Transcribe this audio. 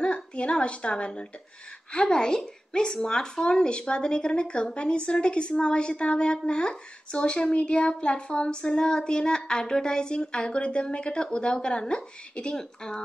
තියෙන අවශ්‍යතාවයන් වලට. හැබැයි මේ ස්මාර්ට්ෆෝන් නිෂ්පාදනය කරන කම්පැනිස් වලට කිසිම අවශ්‍යතාවයක් නැහැ social media platforms වල තියෙන ඇඩ්වර්ටයිසිං ඇල්ගොරිතම් එකට උදව් කරන්න. ඉතින්.